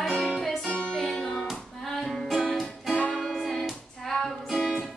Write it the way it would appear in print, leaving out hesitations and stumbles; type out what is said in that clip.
'Cause you've been on my mind thousands, thousands.